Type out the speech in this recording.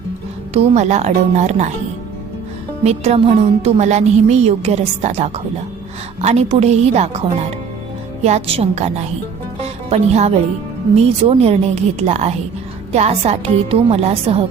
तू मला अडवणार नाही. मित्र म्हणून तू मला नेहमी योग्य रस्ता दाखवला आणि पुढेही दाखवणार, यात शंका नाही. पण ह्यावेळी मी जो निर्णय घेतला आहे त्यासाठी तू मला.